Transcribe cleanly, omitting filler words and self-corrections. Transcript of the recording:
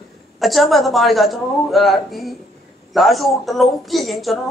အကြမ်းဖက်သမားတွေက ကျွန်တော်တို့ဒီလားရှိုးတလုံးပစ်ရင် ကျွန်တော်